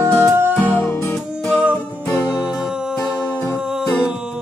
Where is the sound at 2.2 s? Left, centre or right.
Centre.